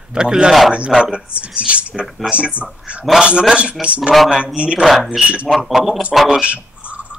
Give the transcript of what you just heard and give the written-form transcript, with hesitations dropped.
Так не надо скептически так относиться. Наша задача, в принципе, главное, не неправильно решить. Можно подумать подольше.